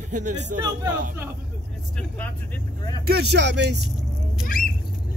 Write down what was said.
And then it still bounced off of it. It still popped and hit the ground. Good shot, Mace.